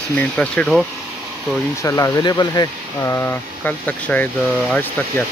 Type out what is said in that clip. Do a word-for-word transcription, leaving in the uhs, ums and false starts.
इसमें इंटरेस्टेड हो तो इंशाल्लाह अवेलेबल है। आ, कल तक शायद, आज तक या।